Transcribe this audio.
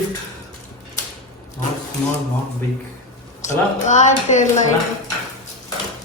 Not small, not big ಅಲ್ಲ? What?